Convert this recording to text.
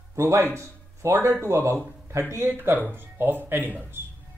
Provides fodder to about 38 crores of animals.